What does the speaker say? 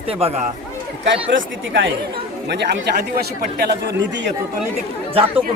ते बघा काय परिस्थिती काय आहे. म्हणजे आमच्या आदिवासी पट्ट्याला जो निधी येतो तो निधी जातो कुठे?